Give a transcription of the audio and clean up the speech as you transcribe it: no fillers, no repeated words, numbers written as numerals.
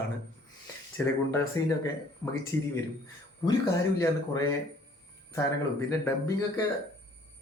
ചില ഗുണ്ടസീനൊക്കെ നമുക്ക് ചിരി വരും. ഒരു കാര്യമില്ലാണ്ട് കുറേ സാധനങ്ങളും. പിന്നെ ഡബ്ബിങ്ങൊക്കെ.